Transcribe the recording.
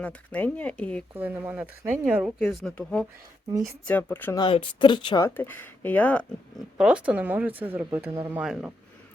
Натхнення, і коли нема натхнення, руки з не того місця починають стирчати, і я просто не можу це зробити нормально.